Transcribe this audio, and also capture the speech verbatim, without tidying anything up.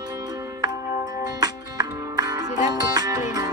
See that? It's clean now.